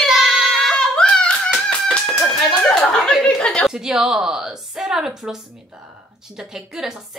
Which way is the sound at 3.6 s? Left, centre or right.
Centre.